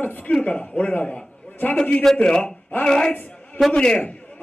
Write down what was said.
作るから、俺らが。ちゃんと聞いてってよ。 Alright。特に。